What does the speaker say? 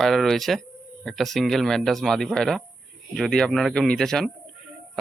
পায়রা রয়েছে, একটা সিঙ্গেল ম্যাড্রাস মাদি পায়রা। যদি আপনারা কেউ নিতে চান।